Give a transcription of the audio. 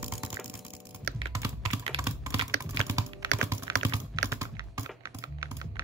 (no speech)